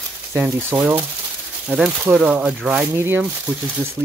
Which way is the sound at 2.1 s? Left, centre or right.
Centre.